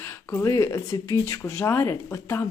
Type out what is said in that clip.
Коли цю пічку жарять, отам.